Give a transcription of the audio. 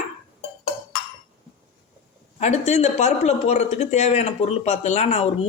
அடுத்து இந்த பருப்பில் போடுறதுக்கு தேவையான பொருள் பார்த்துலாம். நான் ஒரு